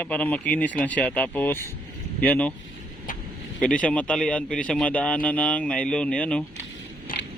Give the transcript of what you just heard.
Para makinis lang siya. Tapos, yan oh. Pwede siya matalian, pwede siya madaanan ng nylon. Yan oh.